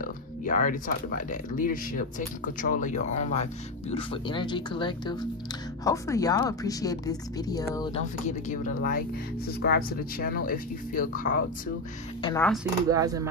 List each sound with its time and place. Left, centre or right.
0.0 s a woman's voice: left; by 8.0 s centre
8.3 s speech: left
12.2 s speech: centre
12.9 s speech: centre